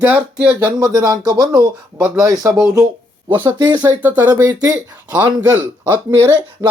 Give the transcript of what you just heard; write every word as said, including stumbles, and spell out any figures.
ವಿದ್ಯಾರ್ಥಿಯ ಜನ್ಮ ದಿನಾಂಕವನ್ನು ಬದಲಾಯಿಸಬಹುದು. ವಸತಿ ಸಹಿತ ತರಬೇತಿ, ಹಾನಗಲ್. ಆತ್ಮೀಯರೇ.